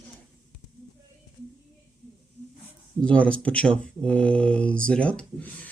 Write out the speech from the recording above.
Зараз почав заряд.